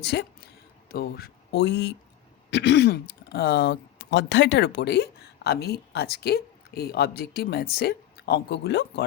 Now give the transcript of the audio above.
তো ওই অধ্যায়টার উপরেই আমি আজকে এই অবজেক্টিভ ম্যাথসের অঙ্কগুলো।